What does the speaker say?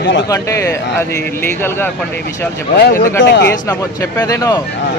ఎందుకంటే అది లీగల్గా కొన్ని విషయాలు చెప్పాలి. ఎందుకంటే కేసు నమోదు చెప్పేదేనో.